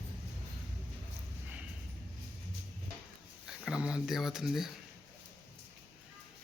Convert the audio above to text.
ఇక్కడ మన దేవత ఉంది.